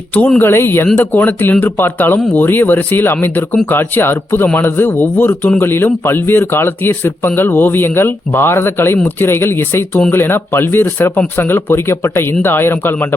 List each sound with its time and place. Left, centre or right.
0.3 s a man's voice: left